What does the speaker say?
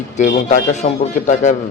এবং টাকা সম্পর্কে টাকার।